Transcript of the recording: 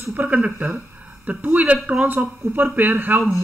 Superconductor, the two electrons of Cooper pair have